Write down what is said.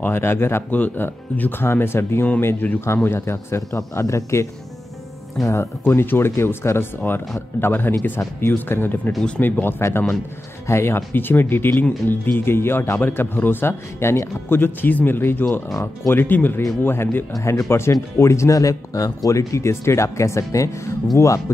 और अगर आपको जुकाम है, सर्दियों में जो जुकाम हो जाते हैं अक्सर, तो आप अदरक के को निचोड़ के उसका रस और डाबर हनी के साथ यूज़ करेंगे, डेफिनेटली उसमें भी बहुत फ़ायदेमंद है। यहाँ पीछे में डिटेलिंग दी गई है और डाबर का भरोसा, यानी आपको जो चीज़ मिल रही है, जो क्वालिटी मिल रही है वो 100% ओरिजिनल है, क्वालिटी टेस्टेड आप कह सकते हैं, वो आपको।